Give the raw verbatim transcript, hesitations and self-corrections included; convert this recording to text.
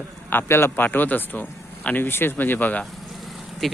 आपल्याला पाठवत असतो. आणि विशेष म्हणजे बघा.